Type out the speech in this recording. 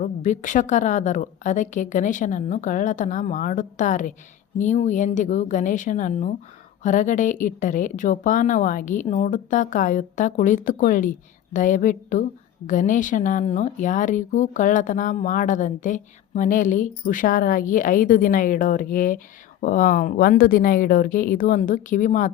ಭಿಕ್ಷುಕರಾದರು. ಅದಕ್ಕೆ ಗಣೇಶನನ್ನು ಕಳ್ಳತನ ಮಾಡುತ್ತಾರೆ. ನೀವು ಎಂದಿಗೂ ಗಣೇಶನನ್ನು ಹೊರಗಡೆ ಇಟ್ಟರೆ ಜೋಪಾನವಾಗಿ ನೋಡುತ್ತಾ ಕಾಯುತ್ತಾ ಕುಳಿತುಕೊಳ್ಳಿ. ದಯವಿಟ್ಟು ಗಣೇಶನನ್ನು ಯಾರಿಗೂ ಕಳ್ಳತನ ಮಾಡದಂತೆ ಮನೆಯಲ್ಲಿ ಹುಷಾರಾಗಿ 5 ದಿನ ಇಡೋರಿಗೆ, ಒಂದು ದಿನ ಇಡೋರಿಗೆ ಇದು ಒಂದು ಕಿವಿ ಮಾತು.